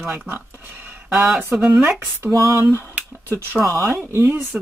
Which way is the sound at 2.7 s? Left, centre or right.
Right.